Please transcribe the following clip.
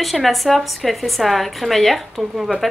Chez ma soeur parce qu'elle fait sa crémaillère, donc on va pas